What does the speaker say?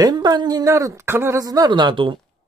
連番になる、必ずなるなと。